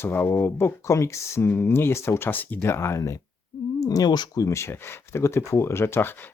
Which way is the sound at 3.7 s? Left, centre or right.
Left.